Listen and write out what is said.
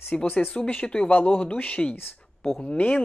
Se você substituir o valor do x por